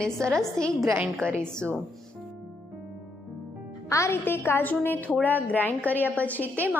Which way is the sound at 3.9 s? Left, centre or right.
Left.